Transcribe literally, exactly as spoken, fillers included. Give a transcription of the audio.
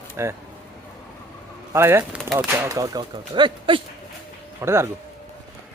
হ্যাঁ, পালাই দে। ওকে ওকে ওকে ওকে ওকে। এই এই হঠাৎ আর গো।